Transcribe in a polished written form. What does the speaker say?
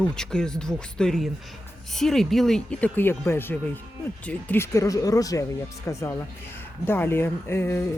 Ручки з двох сторін. Сірий, білий і такий, як бежевий. Ну, трішки рожевий, я б сказала. Далі.